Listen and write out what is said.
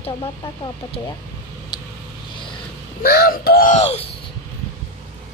Coba pakai apa, cuy ya? Mampus!